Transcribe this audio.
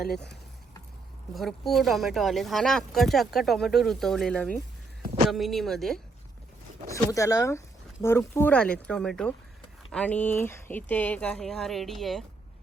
आलेत, भरपूर टोमॅटो आलेत. हा ना अक्काच्या अक्का टोमॅटो रुतवलेला मी जमिनीमध्ये, सो त्याला भरपूर आलेत टोमॅटो. आणि इथे एक आहे, हा रेडी आहे.